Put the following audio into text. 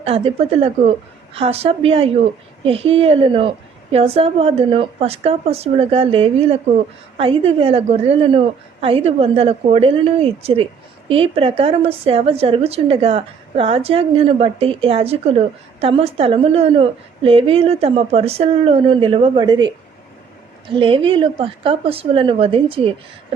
అధిపతులగు హషబ్యాయు, యెహీయేలును, యోజాబాదును పస్కా పశువులుగా లేవీయులకు 5,000 గొర్రెలను 500 కోడెలను ఇచ్చిరి. ఈ ప్రకారము సేవ జరుగుచుండగా రాజాజ్ఞను బట్టి యాజకులు తమ స్థలములోను లేవీయులు తమ పరుసలలోను నిలువబడిరి. లేవీయులు పస్కా పశువులను వధించి.